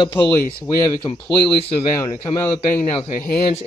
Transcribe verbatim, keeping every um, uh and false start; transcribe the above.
The police, we have it completely surrounded. Come out of the bank now with your hands.